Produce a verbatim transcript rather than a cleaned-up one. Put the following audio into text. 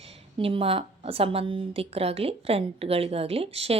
ನಿಮ್ಮ ಸಂಬಂಧಿಕರಾಗಲಿ, ಫ್ರೆಂಡ್ಗಳಿಗಾಗಲಿ ಶೇರ್.